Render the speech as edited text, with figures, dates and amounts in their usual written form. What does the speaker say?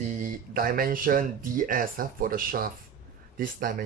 The dimension DS for the shaft. This dimension.